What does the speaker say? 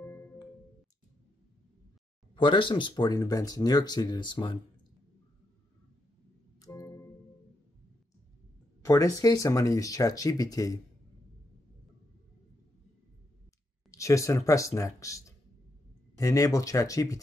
What are some sporting events in New York City this month? For this case, I'm going to use ChatGPT. Just going to press next. To enable ChatGPT.